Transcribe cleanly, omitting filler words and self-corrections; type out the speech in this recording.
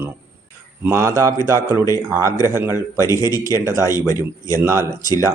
മാതാപിതാക്കളുടെ ആഗ്രഹങ്ങൾ പരിഹരിക്കേണ്ടതായി വരും. എന്നാൽ ചില